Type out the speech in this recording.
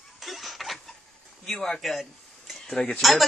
You are good. Did I get you good?